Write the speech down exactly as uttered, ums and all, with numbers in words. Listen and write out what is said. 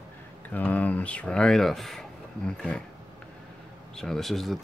Comes right off. Okay. So this is the